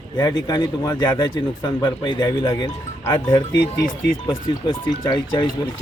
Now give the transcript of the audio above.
या ठिकाणी तुम्हाला जादाची नुकसान भरपाई द्यावी लागेल. आज धरती 30-30, 35-35, 40-40 वर्ष.